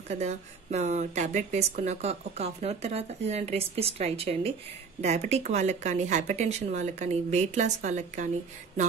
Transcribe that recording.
కదా, ట్యాబ్లెట్ వేసుకున్నాక ఒక half an hour తర్వాత ఇలాంటి రెసిపీస్ ట్రై చేయండి. డయాబెటిక్ వాళ్ళకి కానీ, హైపర్ టెన్షన్ వాళ్ళకి కానీ, వెయిట్ లాస్ వాళ్ళకి కానీ,